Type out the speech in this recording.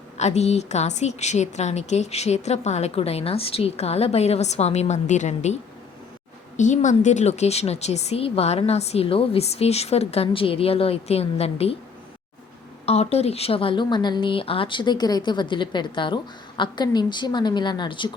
అది ఈ కాశీ క్షేత్రానికే క్షేత్ర పాలకుడైన శ్రీ కాలభైరవ స్వామి మందిర్ అండి. ఈ మందిర్ లొకేషన్ వచ్చేసి వారణాసిలో విశ్వేశ్వర్ గంజ్ ఏరియాలో అయితే ఉందండి. ఆటో రిక్షా వాళ్ళు మనల్ని ఆర్చ్ దగ్గర అయితే వదిలిపెడతారు. అక్కడి నుంచి మనం ఇలా నడుచుకుంటూ.